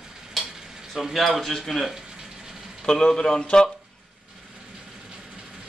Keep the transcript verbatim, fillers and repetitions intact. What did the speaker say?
So from here we're just gonna put a little bit on top.